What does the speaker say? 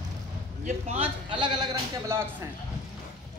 ये 5 अलग अलग रंग के ब्लॉक्स हैं।